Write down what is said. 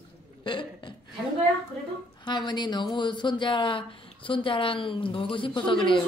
자는 거야? 그래도? 할머니 너무 손자랑 놀고 싶어서 그래요.